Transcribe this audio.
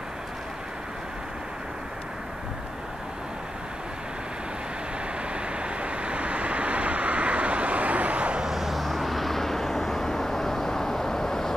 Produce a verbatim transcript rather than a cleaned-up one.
(no speech)